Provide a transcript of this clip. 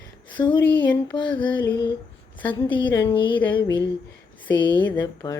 சூரியன் பகலில் சந்திரன் இரவில் சேதப்ப.